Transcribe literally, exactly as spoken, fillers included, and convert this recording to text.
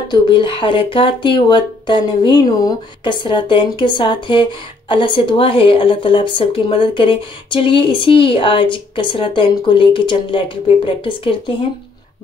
Bill हरकाती व तनवीनु कसरतैन के साथ है। अल्लाह से दुआ है अल्लाह ताला आप सबकी मदद करें। चलिए इसी आज कसरतैन को लेके चंद लेटर पे प्रैक्टिस करते हैं।